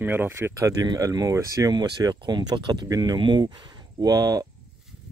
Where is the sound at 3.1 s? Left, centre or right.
Right.